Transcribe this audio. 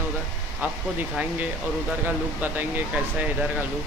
उधर आपको दिखाएंगे और उधर का लुक बताएंगे कैसा है इधर का लुक।